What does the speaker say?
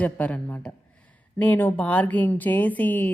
చెప్పారనమాట. నేను బార్గెయిన్ చేసి.